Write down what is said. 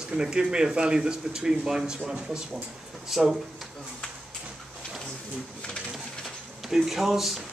It's going to give me a value that's between -1 and +1. So, because